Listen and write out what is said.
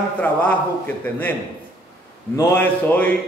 Trabajo que tenemos. No es hoy.